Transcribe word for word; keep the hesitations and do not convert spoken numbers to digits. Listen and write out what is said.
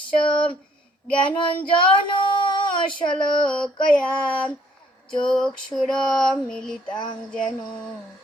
জ্ঞানঞ্জন শলকয়া চক্ষুর মিলিতাং যেন।